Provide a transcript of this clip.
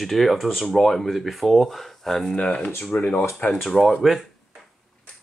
You do. I've done some writing with it before, and it's a really nice pen to write with.